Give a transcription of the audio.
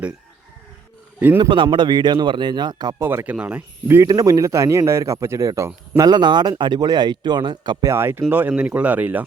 ഇന്നിപ്പോൾ നമ്മുടെ വീഡിയോ എന്ന് പറഞ്ഞു കഴിഞ്ഞാൽ കപ്പ പറിക്കുന്നതാണ്. വീട്ടിന്റെ മുന്നിൽ തനിയെ ഉണ്ടായ ഒരു കപ്പച്ചെടി കേട്ടോ. നല്ല നാടൻ അടിപൊളി ഐറ്റമാണ്. കപ്പ ആയിട്ടുണ്ടോ എന്ന് എനിക്കുള്ള അറിയില്ല.